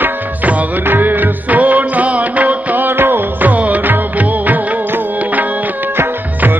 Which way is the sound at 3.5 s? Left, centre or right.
Right.